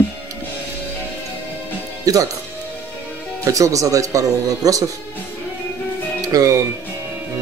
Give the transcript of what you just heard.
Итак, хотел бы задать пару вопросов.